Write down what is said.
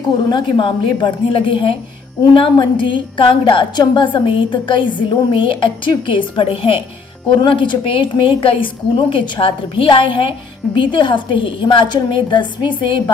Corona के मामले बढ़ने लगे हैं। ऊना, मंडी, कांगड़ा, चंबा समेत कई जिलों में एक्टिव केस बढ़े हैं। कोरोना की चपेट में कई स्कूलों के छात्र भी आए हैं। बीते हफ्ते ही हिमाचल में 10वीं से